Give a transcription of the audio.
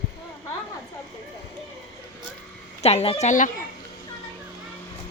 चला चला.